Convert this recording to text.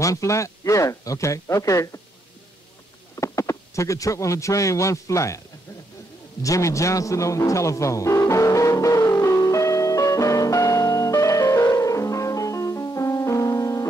One flat? Yeah. Okay. Okay. Took a trip on the train, one flat. Jimmy Johnson on the telephone.